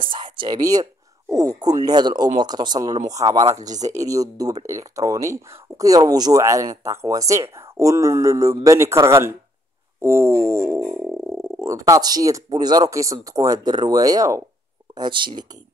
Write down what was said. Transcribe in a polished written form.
صح التعبير. وكل هذه الأمور كتوصل للمخابرات الجزائرية والذباب الإلكتروني، وكيروجوها على نطاق واسع، وبني كرغل وبطاطشيه البوليزاريو كيصدقوا هاد الرواية. هادشي اللي كاين.